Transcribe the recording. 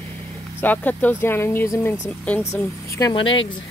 So I'll cut those down and use them in some scrambled eggs.